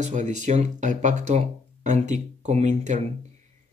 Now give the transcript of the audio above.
Su adhesión al Pacto Antikomintern.